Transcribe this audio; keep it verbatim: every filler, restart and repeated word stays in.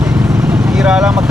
Hira lang.